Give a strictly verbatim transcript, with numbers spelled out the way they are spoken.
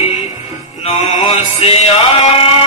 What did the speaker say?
नौ से।